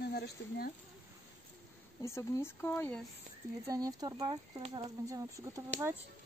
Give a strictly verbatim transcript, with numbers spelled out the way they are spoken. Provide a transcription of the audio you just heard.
Na resztę dnia. Jest ognisko, jest jedzenie w torbach, które zaraz będziemy przygotowywać.